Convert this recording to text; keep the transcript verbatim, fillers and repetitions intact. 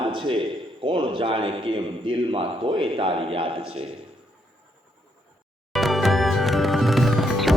છે, કોણ જાણે કેમ દિલમાં તોય તારી યાદ છે.